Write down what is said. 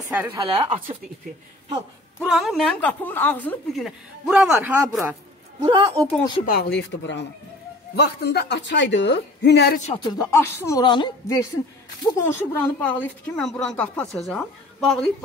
Sərir hələ açıqdır ipi. Ha, buranı mənim qapımın ağzını bu günə. Bura var ha, bura. Bura o qonşu bağlayıbdı buranı. Vaxtında açaydı, hünəri çatırdı. Açsın oranı, versin. Bu qonşu buranı bağlayıbdı ki, mən buranı qapı açacağam. Bağlayıb.